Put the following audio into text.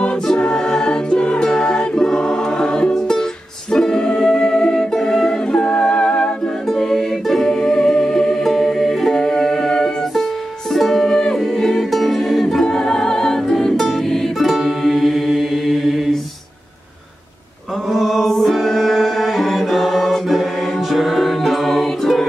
Tender and mild, sleep in heavenly peace, sleep in heavenly peace. Away in a manger, no.